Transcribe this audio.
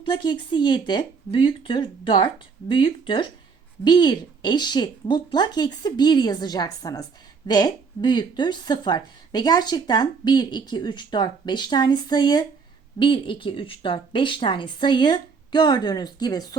Mutlak eksi 7 büyüktür 4 büyüktür 1 eşit mutlak eksi 1 yazacaksınız. Ve büyüktür 0. Ve gerçekten 1, 2, 3, 4, 5 tane sayı, 1, 2, 3, 4, 5 tane sayı gördüğünüz gibi.